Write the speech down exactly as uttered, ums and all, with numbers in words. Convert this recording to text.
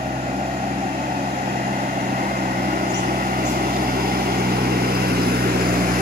(no speech)